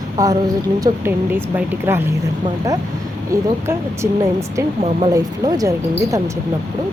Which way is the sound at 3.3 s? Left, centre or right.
Centre.